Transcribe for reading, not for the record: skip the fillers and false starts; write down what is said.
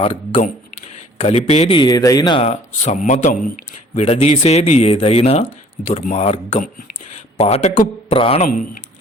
మార్గం. కలిపేది ఏదైనా సమ్మతం, విడదీసేది ఏదైనా దుర్మార్గం. పాటకు ప్రాణం.